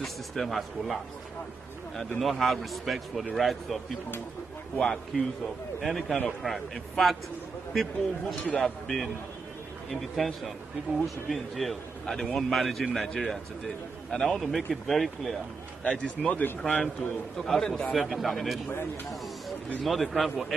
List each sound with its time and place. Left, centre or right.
0.0 s a man's voice: centre
2.1 s a man's voice: centre
4.7 s a man's voice: centre
5.8 s a man's voice: centre
14.1 s a man's voice: left
14.7 s a man's voice: centre
15.8 s a man's voice: left
17.9 s a man's voice: centre
19.8 s a man's voice: centre